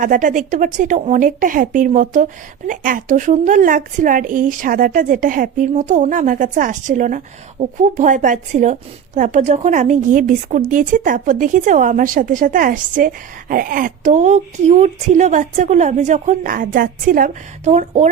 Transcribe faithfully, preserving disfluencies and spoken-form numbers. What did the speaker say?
সাদাটা দেখতে পাচ্ছি, এটা অনেকটা হ্যাপির মতো, মানে এত সুন্দর লাগছিল। আর এই সাদাটা যেটা হ্যাপির মতো, ও না আমার কাছে আসছিল না, ও খুব ভয় পাচ্ছিল। তারপর যখন আমি গিয়ে বিস্কুট দিয়েছি, তারপর দেখি যে ও আমার সাথে সাথে আসছে। আর এত কিউট ছিল বাচ্চাগুলো। আমি যখন যাচ্ছিলাম তখন ওরা।